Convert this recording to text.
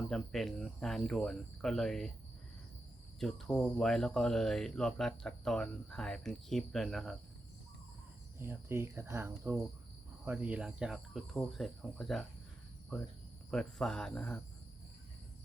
จำเป็นงานด่วนก็เลย จุดธูปไว้แล้วก็เลยรวบรัดตัดตอนถ่ายเป็นคลิปเลยนะครับ นี่ครับที่กระถางธูปพอดีหลังจากจุดธูปเสร็จผมก็จะ เปิดฝานะครับ